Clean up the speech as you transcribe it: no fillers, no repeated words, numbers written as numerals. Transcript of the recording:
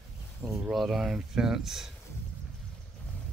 Little wrought iron fence.